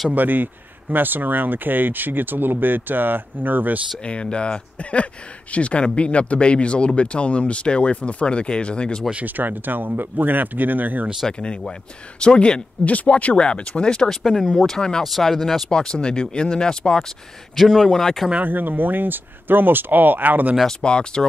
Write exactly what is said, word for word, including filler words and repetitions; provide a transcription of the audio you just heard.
Somebody messing around the cage, she gets a little bit uh, nervous, and uh, she's kind of beating up the babies a little bit, telling them to stay away from the front of the cage, I think is what she's trying to tell them. But we're gonna have to get in there here in a second anyway. So again, just watch your rabbits. When they start spending more time outside of the nest box than they do in the nest box, generally when I come out here in the mornings, they're almost all out of the nest box. They're